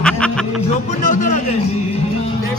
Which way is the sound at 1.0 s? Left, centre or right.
Left.